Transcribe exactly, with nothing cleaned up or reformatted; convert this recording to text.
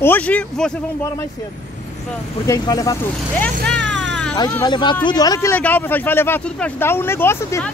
Hoje vocês vão embora mais cedo. Vamos. Porque a gente vai levar tudo. Exato! A gente vai levar tudo e olha que legal, pessoal. A gente vai levar tudo pra ajudar o negócio dele.